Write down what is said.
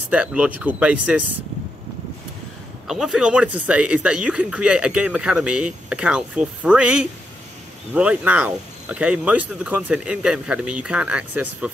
Step logical basis. And one thing I wanted to say is that you can create a Gamicademi account for free right now. Okay, most of the content in Gamicademi you can access for